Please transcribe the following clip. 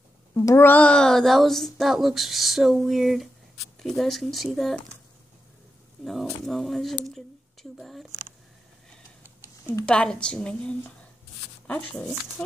Bruh, that looks so weird. If you guys can see that. No, I zoomed in too bad. I'm bad at zooming in. Actually,